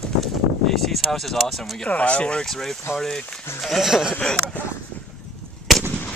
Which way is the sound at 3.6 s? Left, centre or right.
Centre.